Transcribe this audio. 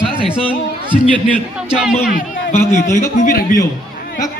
Xã Giải Sơn xin nhiệt liệt chào mừng và gửi tới các quý vị đại biểu, các.